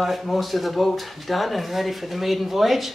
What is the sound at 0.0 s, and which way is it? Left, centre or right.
Speech, centre.